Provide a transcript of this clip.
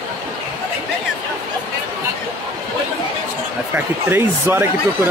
Vai ficar aqui 3 horas aqui procurando.